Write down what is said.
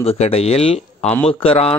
கிடையில் அமுக்கரான்.